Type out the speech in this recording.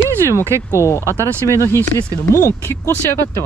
90も結構新しめの品種ですけど、もう結構仕上がってます。